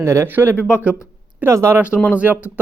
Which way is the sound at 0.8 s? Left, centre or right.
Centre.